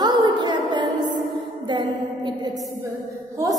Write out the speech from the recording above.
How it happens? Then it host.